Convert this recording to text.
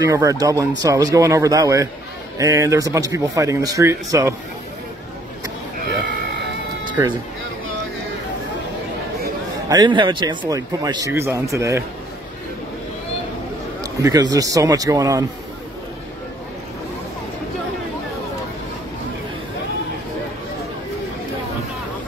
Over at Dublin, so I was going over that way, and there was a bunch of people fighting in the street, so yeah, it's crazy. I didn't have a chance to like put my shoes on today because there's so much going on.